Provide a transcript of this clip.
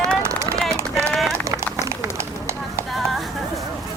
오미아입니다. 감사합니다.